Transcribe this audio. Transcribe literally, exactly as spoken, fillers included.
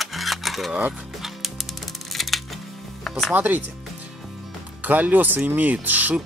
Так. Посмотрите. Колеса имеют шипы.